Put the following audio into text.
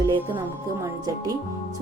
ഇതിലേക്ക് നമുക്ക് മൺചട്ടി